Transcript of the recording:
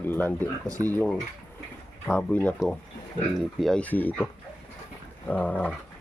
Landi kasi yung baboy na to ay PIC ito.